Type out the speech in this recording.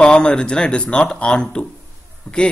ஆகாம இருந்துச்சுன்னா it is not onto. Okay.